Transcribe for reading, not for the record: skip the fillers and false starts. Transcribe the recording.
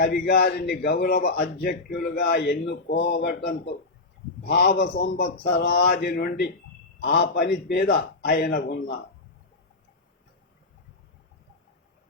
కవిగారిని గౌరవ అధ్యక్షులుగా ఎన్నుకోవటంతో భావ సంవత్సరాది నుండి ఆ పని మీద ఆయన ఉన్నారు.